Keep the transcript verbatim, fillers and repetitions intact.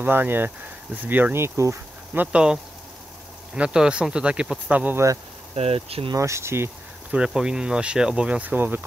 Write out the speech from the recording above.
Zbiorników, no to, no to są to takie podstawowe e, czynności, które powinno się obowiązkowo wykonać.